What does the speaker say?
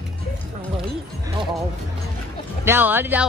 Con quỷ, cô hồn. Đâu ở đi đâu?